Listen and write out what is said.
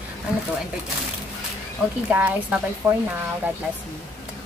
Ano to? Entertainment. Okay guys, bye-bye for now. God bless you.